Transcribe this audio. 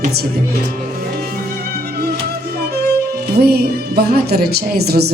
Ці дива. Ви багато речей зрозуміли.